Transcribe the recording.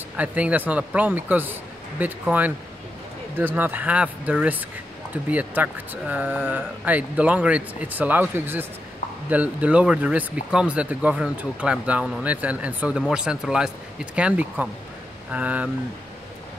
I think that's not a problem because Bitcoin does not have the risk to be attacked. The longer it's allowed to exist, the lower the risk becomes that the government will clamp down on it, and so the more centralized it can become.